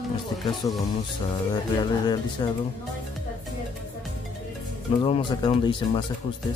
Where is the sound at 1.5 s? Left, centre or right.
Centre.